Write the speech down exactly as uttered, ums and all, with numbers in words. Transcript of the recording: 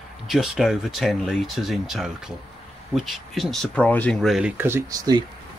Just over ten litres in total, which isn't surprising really, because it's the